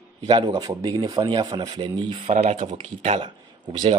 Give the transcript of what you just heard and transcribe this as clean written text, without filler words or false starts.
I k'a dɔn k'a fɔ Begene faniya fana filɛ, n'i farala k'a fɔ k'i t'a la, u bɛ se ka.